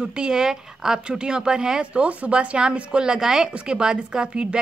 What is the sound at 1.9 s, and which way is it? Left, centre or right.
Speech, right.